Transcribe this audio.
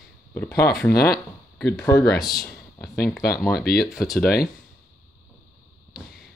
But apart from that, good progress. I think that might be it for today.